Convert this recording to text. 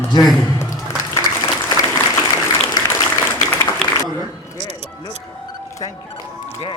Jai Hind. Look, thank you.